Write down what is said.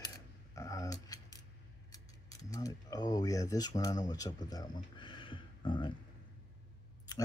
Oh yeah, this one, I know what's up with that one. All right.